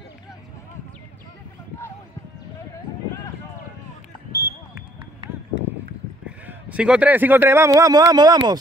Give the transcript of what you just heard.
5-3, 5-3, vamos, vamos, vamos, vamos.